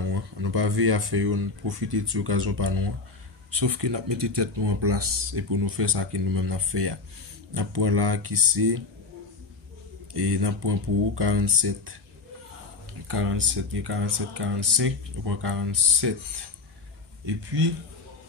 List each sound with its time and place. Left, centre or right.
0.1 s speech: right
10.3 s speech: right
13.1 s speech: right